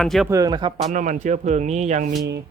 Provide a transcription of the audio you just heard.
เชื้อเพลิงนะครับ ปั๊มน้ำมันเชื้อเพลิงนี้ยังมี